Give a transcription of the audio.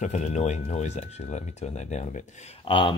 Of an annoying noise, actually. Let me turn that down a bit.